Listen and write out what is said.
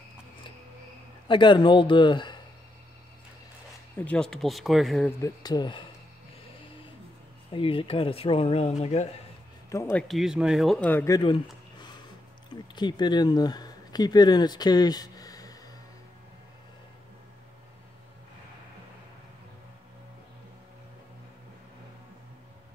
I got an old adjustable square here, but I use it kind of thrown around. I don't like to use my good one. Keep it in its case.